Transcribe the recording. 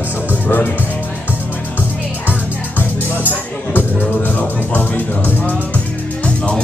Something burning. Well, that don't come from me now. Long.